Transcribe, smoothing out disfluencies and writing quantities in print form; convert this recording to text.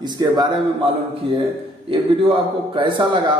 इसके बारे में मालूम किए। ये वीडियो आपको कैसा लगा?